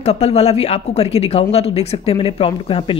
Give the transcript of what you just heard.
Couple वाला भी आपको करके दिखाऊंगा। तो देख सकते हैं मैंने प्रॉम्प्ट को यहाँ पे।